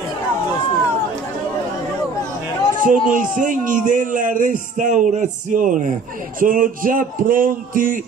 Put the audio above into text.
Sono i segni della restaurazione, sono già pronti.